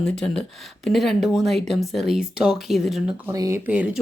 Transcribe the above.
വന്നിട്ടുണ്ട്. പിന്നെ 2-3 items restock ചെയ്തിട്ടുണ്ട്. കുറേ പേര്.